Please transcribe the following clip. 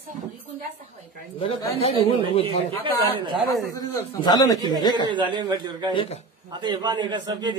इकून जास्त हवाय. लगेच काय नाही, होईल, होईल, झालं. झालं ना क्लिअर, हे का? झाले म्हटल्यावर काय? हे का? आता हे पाणी का सफेद.